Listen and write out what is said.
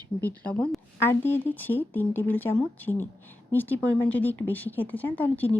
Bit লবণ, আর দিয়ে দিচ্ছি 3 টেবিল চামচ চিনি। মিষ্টি পরিমাণ যদি একটু বেশি খেতে চান তাহলে চিনি।